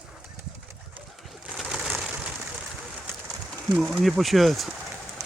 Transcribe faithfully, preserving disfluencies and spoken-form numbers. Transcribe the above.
No, nie posiedzą.